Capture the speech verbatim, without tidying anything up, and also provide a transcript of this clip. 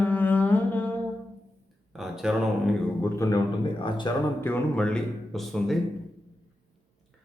ఆ చరణం మీకు గుర్తుండే ఉంటుంది. ఆ చరణం ట్యూన్ మళ్ళీ వస్తుంది.